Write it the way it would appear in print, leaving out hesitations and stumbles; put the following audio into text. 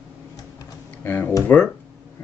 And over.